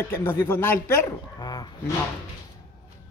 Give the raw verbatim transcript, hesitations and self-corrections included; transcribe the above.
Que no se hizo nada el perro. Ah. No.